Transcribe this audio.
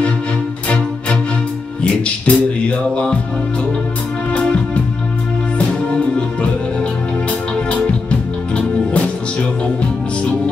Jetzt steh ich allein da vor Blei. Du hast es ja wohl so.